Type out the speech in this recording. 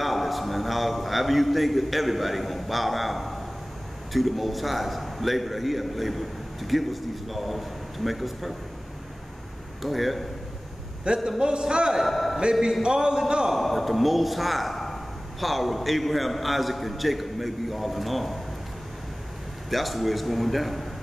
Regardless, man, however you think, everybody gonna bow down to the Most High labor that he has labored to give us these laws to make us perfect. Go ahead. That the Most High may be all in all. That the Most High power of Abraham, Isaac, and Jacob may be all in all. That's the way it's going down.